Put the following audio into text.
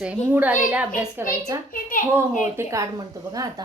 Mood आलेला अभ्यास करायचा. हो हो, ते कार्ड म्हणतो बघा आता.